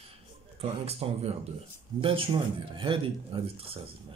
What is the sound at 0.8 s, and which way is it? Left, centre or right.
Speech, right.